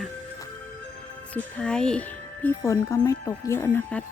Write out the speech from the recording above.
สุดท้ายพี่ฝนก็ไม่ตกเยอะนะคะ